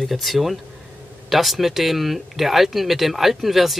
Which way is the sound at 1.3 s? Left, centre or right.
Centre.